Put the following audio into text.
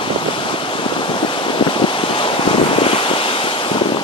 (no speech)